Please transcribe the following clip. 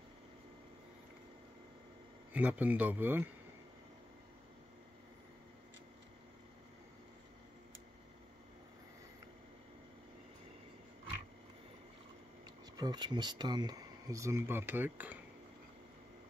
Napędowy. Sprawdźmy stan zębatek.